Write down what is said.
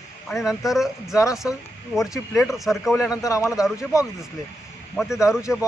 आणि नंतर जरासं वरची प्लेट सरकवल्यानंतर आम्हाला दारूचे बॉक्स दिसले. मग ते दारूचे बॉक्स.